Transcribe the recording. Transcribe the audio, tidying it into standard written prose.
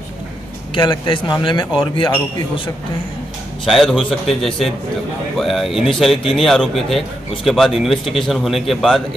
क्या लगता है इस मामले में और भी आरोपी हो सकते हैं? शायद हो सकते, जैसे इनिशियली 3 ही आरोपी थे, उसके बाद इन्वेस्टिगेशन होने के बाद।